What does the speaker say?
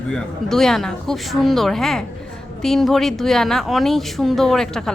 2 আনা, খুব সুন্দর। হ্যাঁ, 3 ভরি 2 আনা, অনেক সুন্দর একটা।